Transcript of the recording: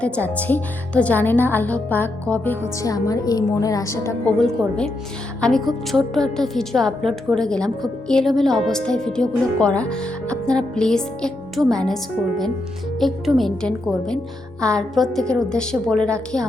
চাচ্ছি। তো জানি না আল্লাহ পাক কবে হচ্ছে আমার এই মনের আশাটা কবুল করবে। আমি খুব ছোট্ট একটা ভিডিও আপলোড করে গেলাম, খুব এলোমেলো অবস্থায় ভিডিওগুলো করা। আপনারা প্লিজ একটু ম্যানেজ করবেন, একটু মেনটেন করবেন। আর প্রত্যেকের উদ্দেশ্যে বলে রাখি,